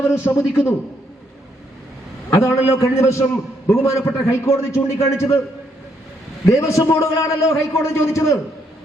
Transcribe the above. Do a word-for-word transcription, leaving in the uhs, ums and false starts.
സമ്മതിക്കുന്നു. അതാണല്ലോ കഴിഞ്ഞ ദിവസം ബഹുമാനപ്പെട്ട ഹൈക്കോടതി ചൂണ്ടിക്കാണിച്ചത്. ദേവസ്വം ബോർഡുകളാണല്ലോ ഹൈക്കോടതി ചോദിച്ചത്.